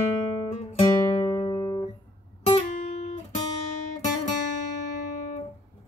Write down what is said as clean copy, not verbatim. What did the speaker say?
(no speech)